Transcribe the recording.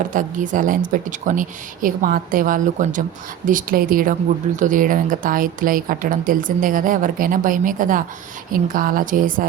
తగ్గి సెలైన్స్ పెట్టించుకొని ఇక మా అత్తయ్య వాళ్ళు కొంచెం దిష్టిలు అవి తీయడం, గుడ్లతో తీయడం, ఇంకా తాయెత్తులు అవి కట్టడం తెలిసిందే కదా, ఎవరికైనా భయమే కదా. ఇంకా అలా చేశారు.